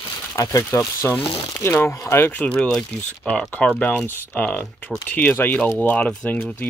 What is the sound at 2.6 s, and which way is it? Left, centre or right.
Speech, centre.